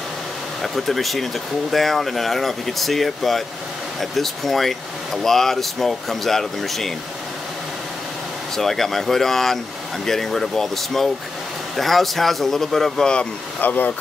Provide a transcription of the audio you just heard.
I put the machine into cool down, and I don't know if you can see it, but at this point, a lot of smoke comes out of the machine. So I got my hood on, I'm getting rid of all the smoke. The house has a little bit of a